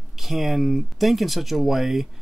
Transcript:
can think in such a way